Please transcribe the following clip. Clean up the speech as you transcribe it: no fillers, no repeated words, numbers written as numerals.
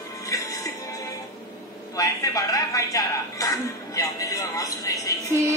तो ऐसे बढ़ रहा है भाईचारा। ये आपने जो आवाज सुना ऐसे ही।